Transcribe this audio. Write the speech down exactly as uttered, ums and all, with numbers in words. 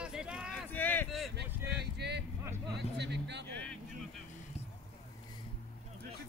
Przemek idzie. Tak, Przemek, brawo.